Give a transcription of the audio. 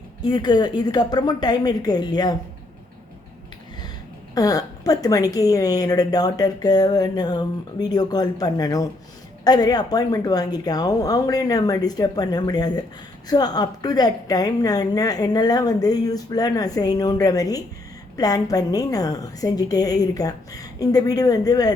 இதுக்கப்புறமும் டைம் இருக்குது இல்லையா? 10 மணிக்கு என்னோடய டாட்டருக்கு நான் வீடியோ கால் பண்ணணும். அது மாதிரி அப்பாயின்மெண்ட் வாங்கியிருக்கேன். அவங்களையும் நம்ம டிஸ்டர்ப் பண்ண முடியாது. So up to that time நான் என்னெல்லாம் வந்து யூஸ்ஃபுல்லாக நான் செய்யணுன்ற மாதிரி பிளான் பண்ணி நான் செஞ்சுட்டே இருக்கேன். இந்த வீடு வந்து.